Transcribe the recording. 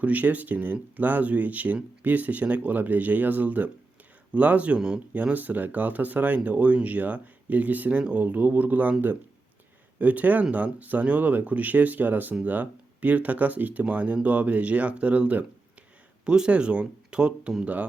Kulusevski'nin Lazio için bir seçenek olabileceği yazıldı. Lazio'nun yanı sıra Galatasaray'ın da oyuncuya ilgisinin olduğu vurgulandı. Öte yandan Zaniolo ve Kulusevski arasında bir takas ihtimalinin doğabileceği aktarıldı. Bu sezon Tottenham'da.